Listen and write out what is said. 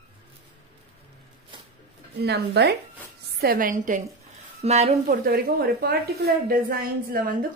Number 17. Maroon பொறுத்த வரைக்கும் ஒரு பர்டிகுலர் டிசைன்ஸ்ல வந்து.